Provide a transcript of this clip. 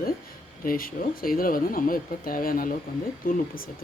Ratio. So இதில் வந்து நம்ம இப்போ தேவையான அளவுக்கு வந்து தூள் உப்பு சேர்த்து.